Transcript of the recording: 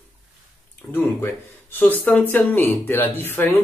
Dunque, sostanzialmente la differenza